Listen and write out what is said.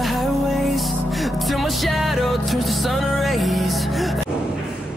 Highways, till my shadow turns to sun rays.